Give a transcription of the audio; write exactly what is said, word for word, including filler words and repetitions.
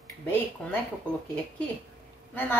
Bacon, né, que eu coloquei aqui. Não é nada.